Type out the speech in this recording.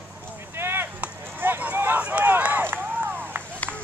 Get there!